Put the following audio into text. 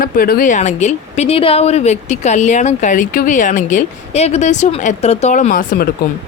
മരണപ്പെടുകയാണെങ്കിൽ പിന്നീട് ആ ഒരു വ്യക്തി കല്യാണം കഴിക്കുകയാണെങ്കിൽ ഏകദേശം എത്രത്തോളം മാസമെടുക്കും?